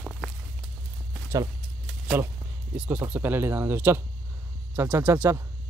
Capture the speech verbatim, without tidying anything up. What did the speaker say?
चलो चलो, इसको सबसे पहले ले जाना जरूर। चल चल चल चल चल।